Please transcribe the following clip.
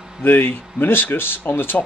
The meniscus on the top